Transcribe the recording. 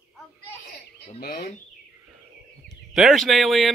Up there. The moon? There's an alien.